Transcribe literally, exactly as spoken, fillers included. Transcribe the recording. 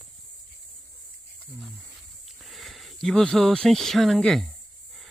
음. 이 버섯은 희한한 게.